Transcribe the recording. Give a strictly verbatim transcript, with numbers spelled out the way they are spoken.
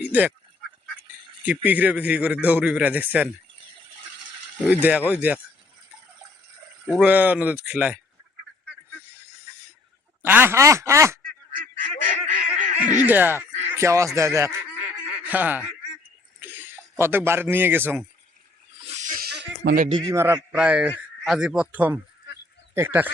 এই দেখ কি পিখরে পিখরি করে দৌড়ি বেড়া দেখছেন। ওই দেখ, ওই দেখ, পুরো নদীত খেলায়। আহ আহ আহ, এই দেখ কি আওয়াজ দেয় দেখ। হ্যাঁ, কত বাড়ি নিয়ে গেছ, মানে ডিগি মারা প্রায় আজি প্রথম একটা।